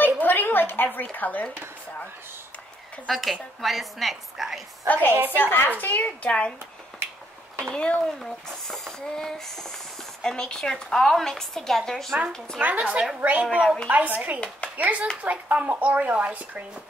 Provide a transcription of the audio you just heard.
Like putting like every color. So. Okay, what is next, guys? Okay, so after you're done, you mix this and make sure it's all mixed together so you can see Mine looks like rainbow ice cream. Yours looks like Oreo ice cream.